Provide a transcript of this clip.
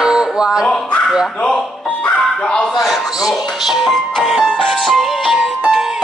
One. Yeah. No, you're outside. No.